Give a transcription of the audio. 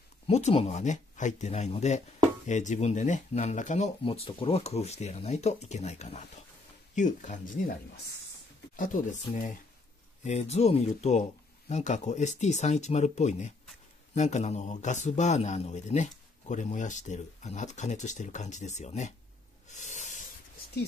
持つものはね、入ってないので、自分でね、何らかの持つところは工夫してやらないといけないかなという感じになります。あとですね、図を見ると、なんかこう ST310 っぽいね、なんかのガスバーナーの上でね、これ燃やしてる、加熱してる感じですよね。